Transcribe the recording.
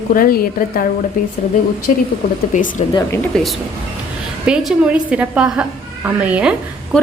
குரல் ஏற்றத்தாழ்வோட பேசுகிறது, உச்சரிப்பு கொடுத்து பேசுகிறது அப்படின்ட்டு பேசுவோம். பேச்சு மொழி சிறப்பாக அமைய.